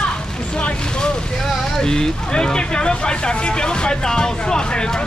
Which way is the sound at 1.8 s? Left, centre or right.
Centre.